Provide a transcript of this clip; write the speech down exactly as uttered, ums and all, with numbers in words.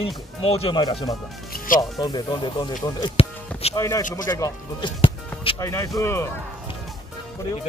にくい。もうちょい前出してます。さあ、飛んで飛んで飛んで飛んで。はい、ナイス。もう一回行こう。はい、ナイス。これよ。